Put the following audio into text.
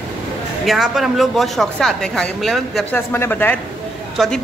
यहाँ पर हम लोग बहुत शौक से आते हैं खाने, मतलब जब से आसमा ने बताया चौथी।